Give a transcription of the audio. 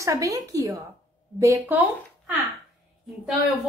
Está bem aqui, ó. B com A. Então, eu vou